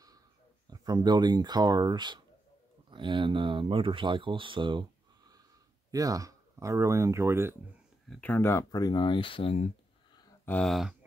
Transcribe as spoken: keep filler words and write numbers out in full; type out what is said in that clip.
from building cars and uh, motorcycles. So yeah, I really enjoyed it. It turned out pretty nice, and uh,